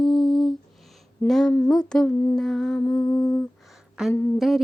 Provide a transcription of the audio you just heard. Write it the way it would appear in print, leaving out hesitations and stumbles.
నమ్ముతున్నాము. అందరి.